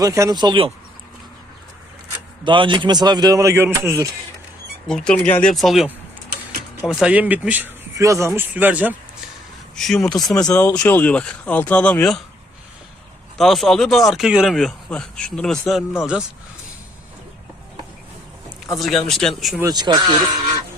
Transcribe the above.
Ben kendim salıyorum. Daha önceki mesela videolarımda görmüşsünüzdür. Gruplarımı genelde hep salıyorum. Ama mesela yem bitmiş. Suyu azalmış. Su vereceğim. Şu yumurtası mesela şey oluyor bak. Altına alamıyor. Daha doğrusu alıyor da arkaya göremiyor. Bak şunları mesela önüne alacağız. Hazır gelmişken şunu böyle çıkartıyoruz.